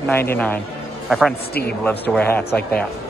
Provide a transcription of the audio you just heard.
$99. My friend Steve loves to wear hats like that.